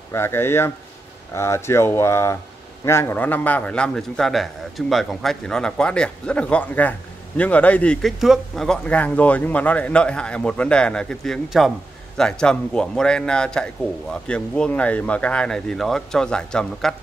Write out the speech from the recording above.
Và cái chiều ngang của nó 53,5 thì chúng ta để trưng bày phòng khách thì nó là quá đẹp, rất là gọn gàng. Nhưng ở đây thì kích thước gọn gàng rồi nhưng mà nó lại lợi hại ở một vấn đề là cái tiếng trầm, giải trầm của model chạy củ kiềng vuông này MK2 này thì nó cho giải trầm nó cắt.